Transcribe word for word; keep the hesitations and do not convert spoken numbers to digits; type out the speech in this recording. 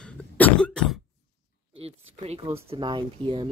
It's pretty close to nine P M.